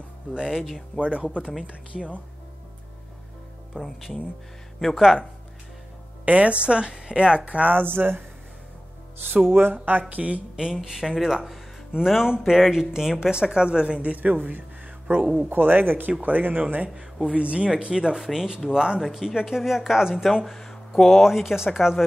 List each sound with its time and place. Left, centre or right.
0.3 s speech: centre
0.9 s a woman's voice: right
3.7 s speech: centre
6.2 s a woman's voice: right
7.4 s speech: right
7.7 s speech: right
9.5 s speech: right
10.5 s a woman's voice: centre
14.1 s speech: right
16.2 s speech: right
16.9 s a woman's voice: centre
18.9 s speech: centre
20.4 s speech: centre